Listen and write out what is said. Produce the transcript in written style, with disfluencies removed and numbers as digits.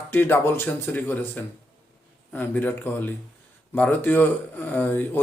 8টি double century করেছেন বিরাট কোহলি। ভারতীয়।